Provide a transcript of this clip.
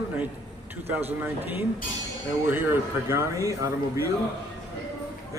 2019, and we're here at Pagani Automobile.